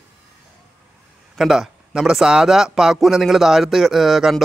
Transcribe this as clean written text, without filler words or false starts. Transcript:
കണ്ടോ, നമ്മുടെ സാധാ പാക്കുവിനെ നിങ്ങൾ താഴത്ത് കണ്ടോ.